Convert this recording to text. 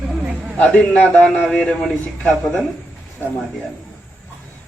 अदिन्नादाना वेरमणि सिक्खापदं समादियामि।